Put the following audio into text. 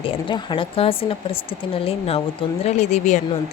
ಅಂದರೆ ಹಣಕಾಸಿನ ಪರಿಸ್ಥಿತಿನಲ್ಲಿ ನಾವು ತೊಂದರೆಲಿದ್ದೀವಿ ಅನ್ನುವಂಥ.